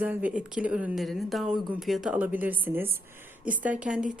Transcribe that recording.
Güzel ve etkili ürünlerini daha uygun fiyata alabilirsiniz. İster kendi